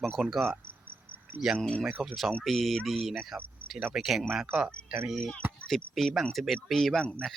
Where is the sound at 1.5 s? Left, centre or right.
Left.